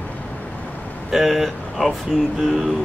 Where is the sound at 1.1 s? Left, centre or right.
Centre.